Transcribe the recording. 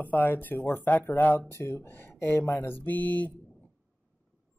To or factored out to a minus b.